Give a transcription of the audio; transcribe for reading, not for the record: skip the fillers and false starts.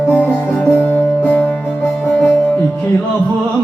İki lafım.